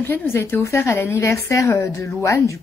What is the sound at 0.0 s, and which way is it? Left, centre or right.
Speech, left.